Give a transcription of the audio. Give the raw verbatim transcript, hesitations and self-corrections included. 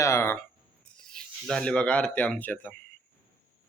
झाली बघा आरती आमची आता.